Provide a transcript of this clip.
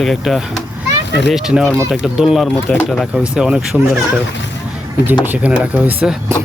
একটা রেস্ট নেওয়ার মতো একটা দোলনার মতো একটা রাখা হয়েছে, অনেক সুন্দর একটা জিনিস এখানে রাখা হয়েছে।